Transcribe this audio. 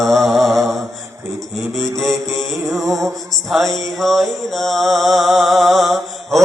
পৃথিবীতে কেউ স্থায়ী হয় না।